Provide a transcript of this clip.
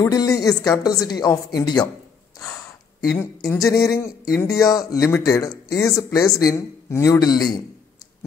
New Delhi is capital city of India. Engineering India Limited is placed in New Delhi.